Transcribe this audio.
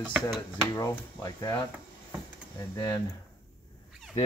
Set at 0 like that. And then